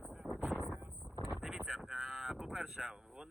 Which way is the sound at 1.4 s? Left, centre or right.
Centre.